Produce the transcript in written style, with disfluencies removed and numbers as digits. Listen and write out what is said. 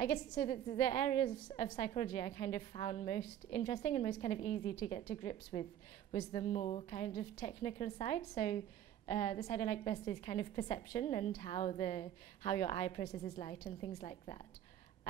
I guess so the areas of psychology I kind of found most interesting and most kind of easy to get to grips with was the more kind of technical side. So the side I like best is kind of perception and how your eye processes light and things like that.